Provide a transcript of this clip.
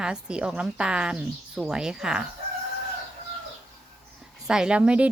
สีออกน้ำตาลสวยค่ะ ใส่แล้วไม่ได้